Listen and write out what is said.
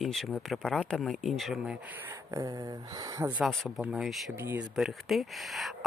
Іншими препаратами, іншими засобами, щоб її зберегти.